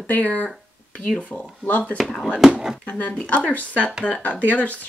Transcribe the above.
They're beautiful. Love this palette. And then the other set that the other